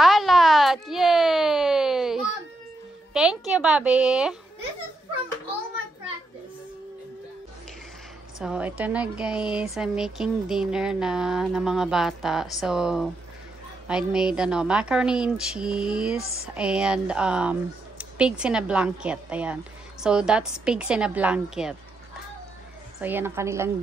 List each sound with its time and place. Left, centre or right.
0.0 s a sound: centre
3.1 s a woman's voice: centre
8.4 s a woman's voice: centre
22.9 s a woman's voice: centre